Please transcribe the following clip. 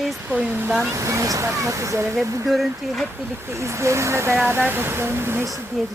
Koyundan güneş batmak üzere ve bu görüntüyü hep birlikte izleyelim ve beraber batılalım güneşi diye.